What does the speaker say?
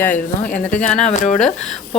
ആയിരുന്നു. എന്നിട്ട് ഞാൻ അവരോട്